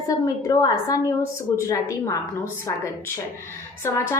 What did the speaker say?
દર્શક મિત્રો, આશા ન્યૂઝ ગુજરાતીમાં આપનું સ્વાગત છે. સમાચાર.